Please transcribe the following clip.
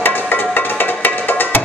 (no speech)